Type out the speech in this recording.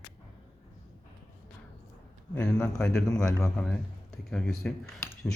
Elimden kaydırdım galiba kamerayı. Tekrar göstereyim. Şimdi.